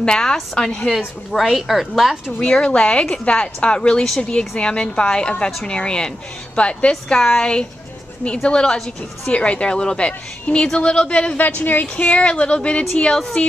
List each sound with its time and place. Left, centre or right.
0.0 s a woman's voice: centre
0.9 s a woman's voice: centre
2.4 s a woman's voice: centre
11.3 s a woman's voice: left